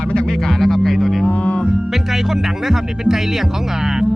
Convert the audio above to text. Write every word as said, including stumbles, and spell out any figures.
มาจากอเมริกานะครับไก่ตัวนี้ เป็นไก่คนดังนะครับนี่เป็นไก่เลี้ยงของอ่า